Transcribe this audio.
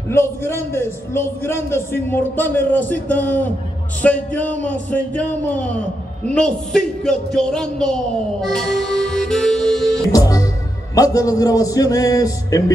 Los grandes inmortales, racita. Se llama, No sigas llorando. Más de las grabaciones en